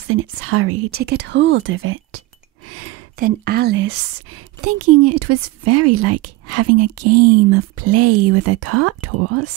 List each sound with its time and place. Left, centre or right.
0.0 s speech: right